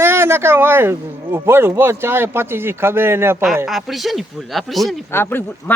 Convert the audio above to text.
નકર હોય ઊભો ને ઊભો ચાય પતી જી ખબર ન પડે. આપણી છે ની ભૂલ, આપણી છે ની ભૂલ. આપણી ભૂલ.